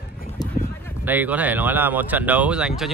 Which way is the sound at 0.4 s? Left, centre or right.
Centre.